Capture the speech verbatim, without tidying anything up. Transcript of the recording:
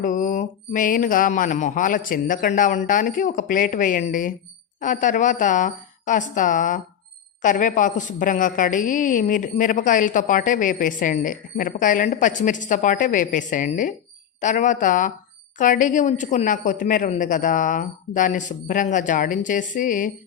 ఇప్పుడు మెయిన్గా మన మొహాల చిందకుండా ఉండటానికి ఒక ప్లేట్ వేయండి. ఆ తర్వాత కాస్త కరివేపాకు శుభ్రంగా కడిగి మిర మిరపకాయలతో పాటే వేపేసేయండి. మిరపకాయలు అంటే పచ్చిమిర్చితో పాటే వేపేసేయండి. తర్వాత కడిగి ఉంచుకున్న కొత్తిమీర ఉంది కదా, దాన్ని శుభ్రంగా జాడించేసి.